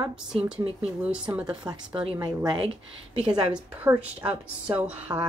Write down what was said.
Seemed to make me lose some of the flexibility in my leg because I was perched up so high.